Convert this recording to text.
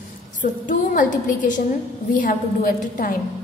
So two multiplication we have to do at a time.